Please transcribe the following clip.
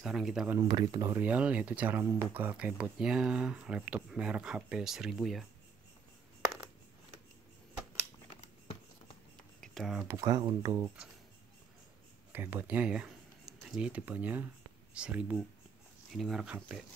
Sekarang kita akan memberi tutorial, yaitu cara membuka keyboardnya laptop merek HP 1000 ya. Kita buka untuk keyboardnya ya. Ini tipenya 1000, ini merek HP.